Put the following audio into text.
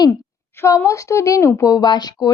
সমস্ত দিন উপবাস।